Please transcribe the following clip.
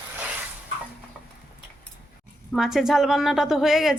মাছের ঝাল বান্নাটা তো হয়ে গেছে।